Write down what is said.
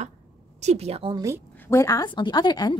tibia only. Whereas on the other end,